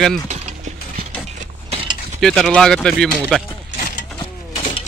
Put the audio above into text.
Түөрт арылаагытта бии муҥутай.